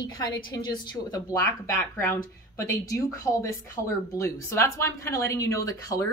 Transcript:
Kind of tinges to it with a black background, but they do call this color blue. So that's why I'm kind of letting you know the color.